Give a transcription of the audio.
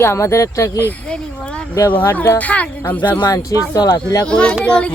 আমাদের একটা কি ব্যবহারটা আমরা মানুষের চলাফেরা করে।